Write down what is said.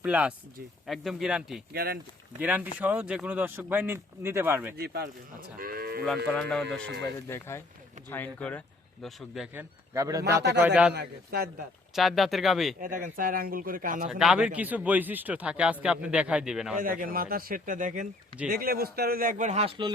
Plus. জি। একদম guarantee. Guarantee. Guarantee সহ যে কোনো দর্শক ভাই নিতে পারবে। জি, পারবে। আচ্ছা, উলান পালানটা আমার দর্শক ভাইদের দেখায় ফাইন করে। দর্শক দেখেন গাভীটার দাঁতে কয় দাঁত? চার দাঁত। চার দাঁতের গাভী। এই দেখেন, চার আঙ্গুল করে কান আছে। গাভীর কিছু বৈশিষ্ট্য থাকে, আজকে আপনি দেখাই দিবেন আমার এই দেখেন, মাথার শেপটা দেখেন, দেখলে বুঝতে পারবে যে একবার হাসলো।